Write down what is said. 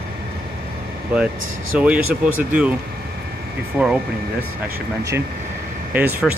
But so what you're supposed to do before opening this, I should mention, is first